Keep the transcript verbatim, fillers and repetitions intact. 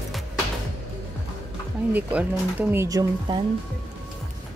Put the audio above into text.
Ay, hindi ko alam to. Medium tan.